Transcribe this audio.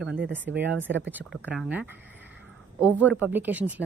வந்து இதை விழாவை சிறப்பித்து கொடுக்குறாங்க. ஒவ்வொரு பப்ளிகேஷன்ஸில்.